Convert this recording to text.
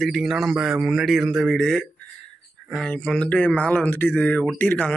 பார்த்துக்கிட்டிங்கன்னா நம்ம முன்னாடி இருந்த வீடு. இப்போ வந்துட்டு மேலே வந்துட்டு இது ஒட்டியிருக்காங்க.